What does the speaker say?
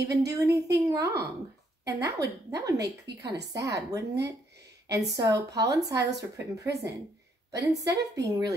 Even do anything wrong. And that would make you kind of sad, wouldn't it? And so Paul and Silas were put in prison. But instead of being really